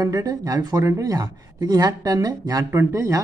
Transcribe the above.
है, यहाँ भी 400, यहाँ देखिए यहाँ 10 है, यहाँ 20 है, यहाँ।